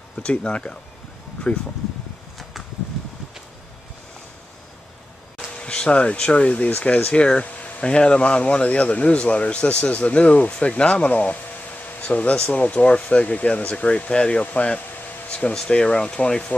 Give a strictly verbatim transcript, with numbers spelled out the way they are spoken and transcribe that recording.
Petite Knockout, tree form. Just thought I'd show you these guys here. I had them on one of the other newsletters. This is the new Fignomenal. So this little dwarf fig, again, is a great patio plant. It's going to stay around twenty-four.